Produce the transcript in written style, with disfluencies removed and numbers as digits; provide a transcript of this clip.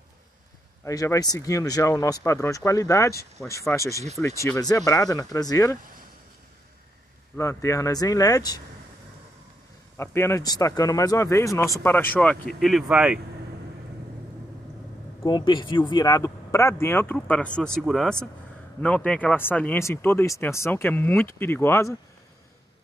Aí já vai seguindo já o nosso padrão de qualidade, com as faixas refletivas zebradas na traseira, lanternas em LED. Apenas destacando mais uma vez, o nosso para-choque ele vai com o perfil virado para dentro, para sua segurança. Não tem aquela saliência em toda a extensão, que é muito perigosa.